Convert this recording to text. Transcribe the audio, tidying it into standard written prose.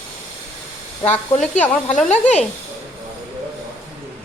রাগ করলে কি আমার ভালো লাগে?